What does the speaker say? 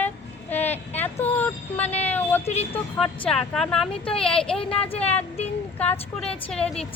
এত মানে অতিরিক্ত খরচা, কারণ আমি তো এই না যে একদিন কাজ করে ছেড়ে দিচ্ছি।